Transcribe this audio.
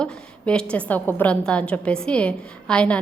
Waste చేస్తావు కొబ్బరి అంతా అని చెప్పేసి ఆయన.